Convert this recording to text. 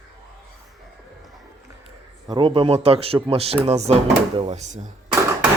Робимо так, щоб машина заводилася.